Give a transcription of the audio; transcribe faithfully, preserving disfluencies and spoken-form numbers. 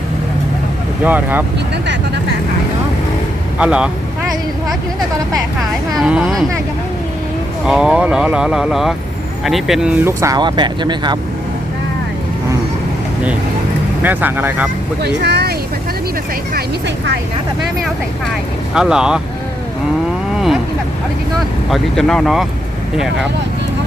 สุดยอดครับ กินตั้งแต่ตอนอาแปะขายเนาะ อ๋อเหรอ ใช่เพราะกินตั้งแต่ตอนอาแปะขายมา อืม ตอนนั้นน่ะยังไม่มี อ๋อเหรอเหรอเหรอเหรออันนี้เป็นลูกสาวอาแปะใช่ไหมครับ ใช่ อืมนี่ แม่สั่งอะไรครับเมื่อกี้ ใช่มันเขาจะมีแบบใส่ไข่ไม่ใส่ไข่นะ แต่แม่ไม่เอาใส่ไข่ อ๋อเหรอ เออ อืม ชอบกินแบบ original original เนาะเนี่ยครับ อร่อยจริง